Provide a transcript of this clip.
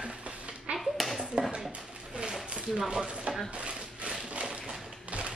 I think this is like smaller.